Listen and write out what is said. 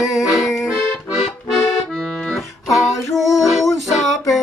Ajuns.